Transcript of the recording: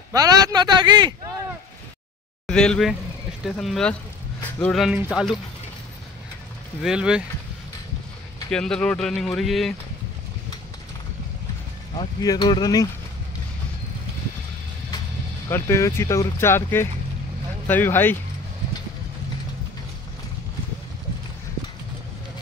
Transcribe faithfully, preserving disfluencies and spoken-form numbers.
भारत माता की। Railway station में रोड रनिंग चालू, रेलवे के अंदर रोड रनिंग हो रही है। आज की है रोड रनिंग करते हुए चीता ग्रुप चार के सभी भाई।